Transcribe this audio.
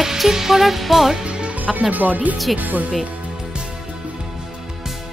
Check করার পর আপনার বডি চেক করবে।